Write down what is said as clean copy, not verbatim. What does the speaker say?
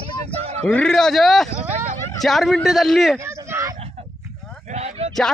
राजा, 4 मिनिटं चालली. 4.